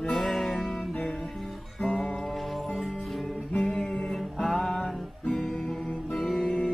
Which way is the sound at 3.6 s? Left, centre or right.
Centre.